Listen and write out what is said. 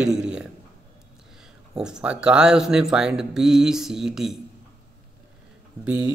Degree है। वो कहा है उसने find BCD, B।